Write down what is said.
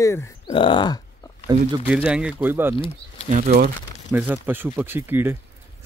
जो गिर जाएंगे कोई बात नहीं। यहाँ पे और मेरे साथ पशु पक्षी कीड़े।